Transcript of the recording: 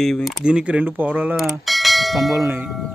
దీనికి రెండు పోరాల స్తంభాలు ఉన్నాయి.